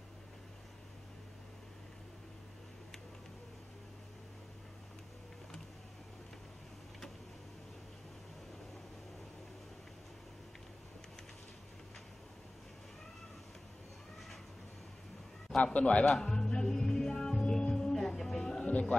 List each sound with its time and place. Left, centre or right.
15.5 s music: left
18.7 s music: left